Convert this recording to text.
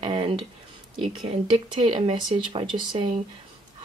And you can dictate a message by just saying,